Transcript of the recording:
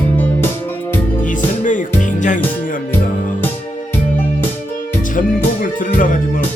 이 설명이 굉장히 중요합니다. 전곡을 들으려고 하지만.